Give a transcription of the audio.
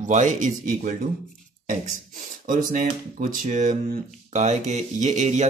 y is equal to x। और उसने कुछ कहा है कि ये एरिया।